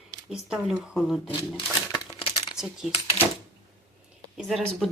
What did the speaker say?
І ставлю в холодильник це тісто. І зараз буду.